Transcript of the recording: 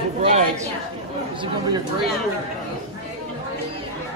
Brides. This is going to be a great year.